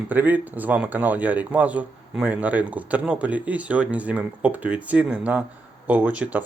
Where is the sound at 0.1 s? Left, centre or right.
Centre.